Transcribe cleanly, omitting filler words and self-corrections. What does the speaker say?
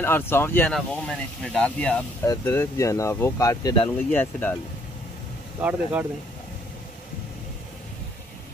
और सौंफ जो है ना वो मैंने इसमें डाल दिया। अब अदरक जो है ना वो काट के डालूंगा, ये ऐसे डाल दें, काट दे काट दे।